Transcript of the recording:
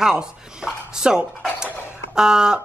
House. So,